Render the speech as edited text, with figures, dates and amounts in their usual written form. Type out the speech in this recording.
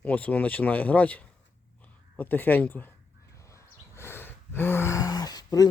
Ось воно починає грати потихеньку. В